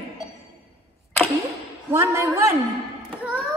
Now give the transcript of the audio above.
See? One by one.